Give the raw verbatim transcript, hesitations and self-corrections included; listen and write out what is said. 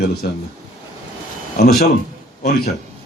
Seninle. Anlaşalım. on iki ay.